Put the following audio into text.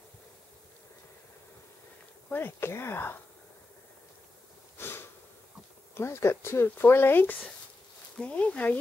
What a girl. Mine's got 4 legs. Hey, how are you?